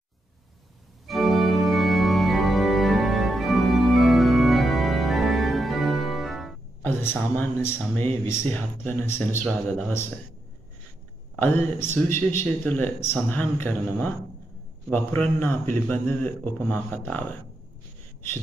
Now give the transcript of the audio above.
අද සාමාන්‍ය සමයේ 27 වන සෙනසුරාදා දවස. අද සුවිශේෂය තුළ සඳහන් කරනවා වපුරන්නා පිළිබඳව උපමා කතාව.